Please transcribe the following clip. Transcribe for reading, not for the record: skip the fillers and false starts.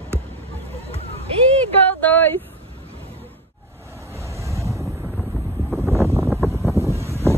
Ih, gol 2.